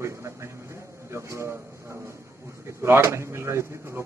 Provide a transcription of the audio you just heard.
कोई भनक नहीं मिली। जब उसकी सुराग नहीं मिल रही थी तो लोग।